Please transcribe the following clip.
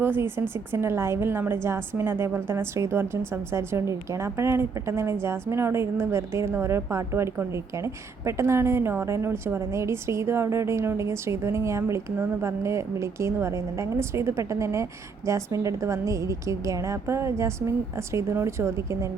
Season 6-ന്റെ ലൈവിൽ നമ്മുടെ Jasmine അതേപോലെ തന്നെ ശ്രീതു അർജുൻ സംസാരിച്ചുകൊണ്ടിരിക്കുകയാണ്. അപ്പോഴാണ് പെട്ടെന്ന് തന്നെ ജാസ്മിൻ അവിടെ ഇരുന്ന് വെറുതെ ഇരുന്ന് ഓരോ പാട്ട് പാടിക്കൊണ്ടിരിക്കുകയാണ്. പെട്ടെന്നാണ് നോറേനെ വിളിച്ച് പറയുന്നത്, എടി ശ്രീതു അവിടെ എവിടെയെങ്കിലും ഉണ്ടെങ്കിൽ ശ്രീതുവിനെ ഞാൻ വിളിക്കുന്നു എന്ന് പറഞ്ഞ് വിളിക്കുകയെന്ന് പറയുന്നുണ്ട്. അങ്ങനെ ശ്രീതു പെട്ടെന്ന് തന്നെ ജാസ്മിന്റെ അടുത്ത് വന്ന് ഇരിക്കുകയാണ്. അപ്പോൾ ജാസ്മിൻ ശ്രീതുവിനോട് ചോദിക്കുന്നുണ്ട്,